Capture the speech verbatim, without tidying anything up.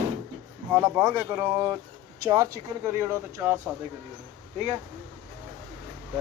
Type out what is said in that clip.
हाला बांग करो, चार चिकन करी ओड़ो ते चार सादे करी ओड़ो, ठीक है।